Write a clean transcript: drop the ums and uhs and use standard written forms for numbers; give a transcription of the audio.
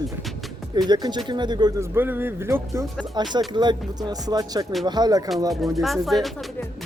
Yakın çekimde de gördüğünüz böyle bir vlogtu. Aşağıdaki like butonuna slide çakmayı ve hala kanala abone değilseniz de Ben slide atabilirim.